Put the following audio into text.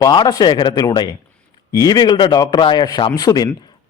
പാടശേഖരത്തിലൂടെ. ജീവികളുടെ ഡോക്ടറായ ഷംസുദ്ദീൻ.